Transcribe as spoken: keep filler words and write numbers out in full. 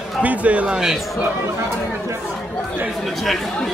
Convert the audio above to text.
P J Alliance. What happened in the Jets? Stays in the Jets.